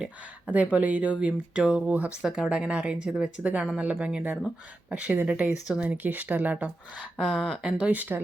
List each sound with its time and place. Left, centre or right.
0.0 s speech: right
2.2 s speech: centre
5.8 s speech: right
7.2 s speech: centre
7.6 s speech: centre
7.9 s speech: right